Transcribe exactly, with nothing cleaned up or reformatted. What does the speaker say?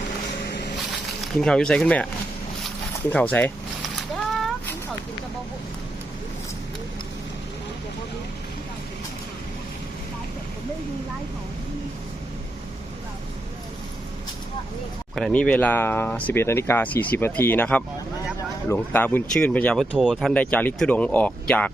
กินข้าวอยู่ใส่ขึ้นแม่ กินข้าวใส่ จ้ากินข้าวกินจะบ่บุ ขณะนี้เวลา สิบเอ็ดนาฬิกาสี่สิบนาทีนะครับ หลวงตาบุญชื่นปัญญาพุทโธท่านได้จาริกธุดงค์ออกจาก